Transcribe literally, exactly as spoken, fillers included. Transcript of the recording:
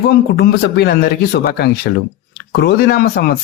ఓం కుటుంబ సభ్యులందరికీ శుభాకాంక్షలు. క్రోధినామ సంవత్సరం.